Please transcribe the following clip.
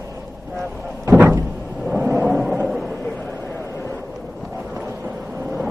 ครับ